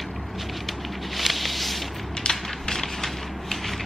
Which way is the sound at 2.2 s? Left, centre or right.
Left.